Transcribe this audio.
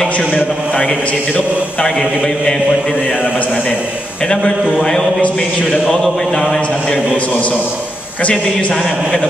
Make sure meron akong target kasi if you don't target, iba yung effort din na ilalabas natin. And number two, I always make sure that all of my downlines have their goals also. Kasi ito yung sana, kumbaga.